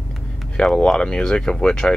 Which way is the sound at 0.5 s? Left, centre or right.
Centre.